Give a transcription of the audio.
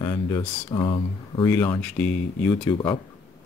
And just relaunch the YouTube app.